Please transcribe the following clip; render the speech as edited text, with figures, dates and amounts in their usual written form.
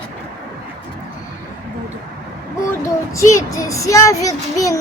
Буду вчитись я відмінно.